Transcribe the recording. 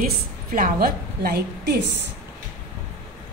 This flower like this.